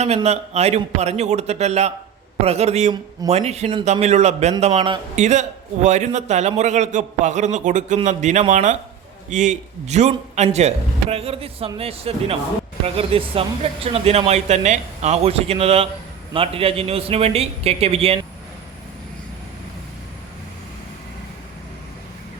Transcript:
എന്ന് ആരും പറഞ്ഞു കൊടുത്തിട്ടല്ല, പ്രകൃതിയും മനുഷ്യനും തമ്മിലുള്ള ബന്ധമാണ്. ഇത് വരുന്ന തലമുറകൾക്ക് പകർന്നു കൊടുക്കുന്ന ദിനമാണ് ഈ ജൂൺ 5. പ്രകൃതി സന്ദേശ ദിനം, പ്രകൃതി സംരക്ഷണ ദിനമായി തന്നെ ആഘോഷിക്കുന്നത്. നാട്ടുരാജ്യ ന്യൂസിനു വേണ്ടി കെ കെ വിജയൻ.